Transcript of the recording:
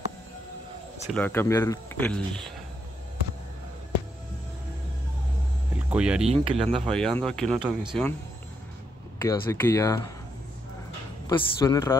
Se le va a cambiar el collarín que le anda fallando aquí en la transmisión, que hace que ya pues suene raro.